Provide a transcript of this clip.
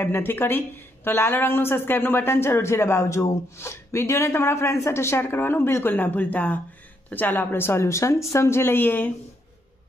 નથી કરી તો લાલ રંગનું સબસ્ક્રાઈબનું બટન જરૂરથી દબાવજો. વિડીયોને તમારા ફ્રેન્ડ સાથે શેર કરવાનું બિલકુલ ના ભૂલતા. તો ચાલો, આપણે સોલ્યુશન સમજી લઈએ.